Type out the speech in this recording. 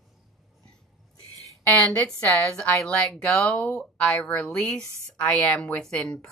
And it says, I let go, I release, I am within